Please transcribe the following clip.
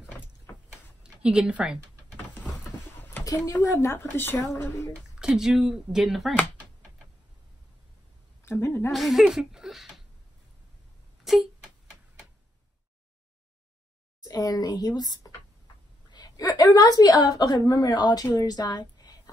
You get in the frame. Can you have not put the chair all over here? Could you get in the frame? I'm in it now, ain't I? See? And he was... It reminds me of, okay, remember in All Cheerleaders Die?